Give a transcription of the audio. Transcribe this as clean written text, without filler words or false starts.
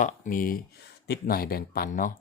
มีนิดหน่อยแบ่งปันเนาะ